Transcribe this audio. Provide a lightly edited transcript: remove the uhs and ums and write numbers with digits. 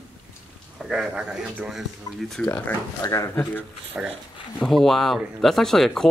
I got him doing his little YouTube thing. I got a video. I got. Oh wow, that's actually a cool.